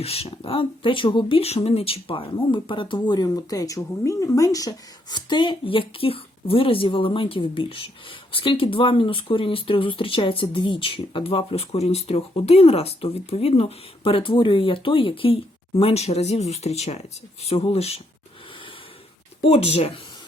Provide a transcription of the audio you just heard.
Да? Те, чого більше, ми не чіпаємо. Ми перетворюємо те, чого менше, в те, яких виразів елементів більше. Оскільки 2 мінус корінь із 3 зустрічається двічі, а 2 плюс корінь із 3 один раз, то, відповідно, перетворюю я той, який менше разів зустрічається. Всього лише. Отже,